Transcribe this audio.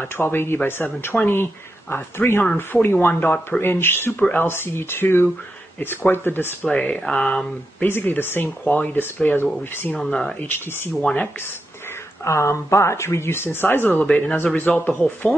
1280 by 720, 341 dot per inch, Super LCD2. It's quite the display. Basically the same quality display as what we've seen on the HTC One X, but reduced in size a little bit, and as a result, the whole phone